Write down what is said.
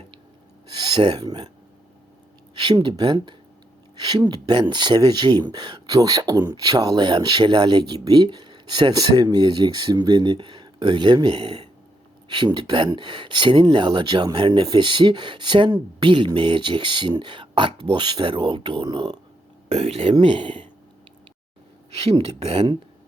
Sevme. Şimdi ben seveceğim coşkun, çağlayan şelale gibi, sen sevmeyeceksin beni, öyle mi? Şimdi ben seninle alacağım her nefesi, sen bilmeyeceksin atmosfer olduğunu, öyle mi? Şimdi ben.